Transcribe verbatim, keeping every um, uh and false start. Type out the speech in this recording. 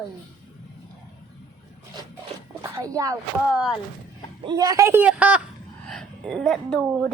ย เขย่าก่อน ไงอะ และดู